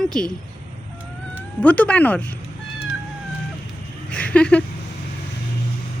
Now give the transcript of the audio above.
কি? ভুতু বানর।